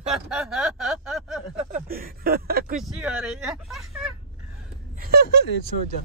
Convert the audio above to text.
खुशी हो रही है। सो जा।